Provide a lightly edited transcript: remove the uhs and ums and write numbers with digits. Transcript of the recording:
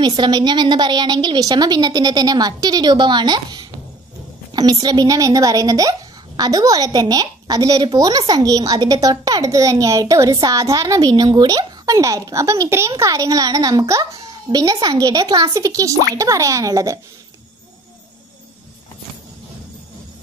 മിശ്രഭിന്നം എന്ന് പറയുകയാണെങ്കിൽ വിഷമ ഭിന്നത്തിന്റെ തന്നെ മറ്റൊരു രൂപമാണ് മിശ്രഭിന്നം എന്ന് പറയുന്നത്. അതുപോലെ തന്നെ അതിലൊരു പൂർണ്ണസംഖ്യയും അതിന്റെ തൊട്ടടുത്ത് തന്നെയായിട്ട് ഒരു സാധാരണ ഭിന്നം കൂടി ഉണ്ടായിരിക്കും. അപ്പം ഇത്രയും കാര്യങ്ങളാണ് നമുക്ക് ഭിന്നസംഖ്യയുടെ ക്ലാസിഫിക്കേഷനായിട്ട് പറയാനുള്ളത്.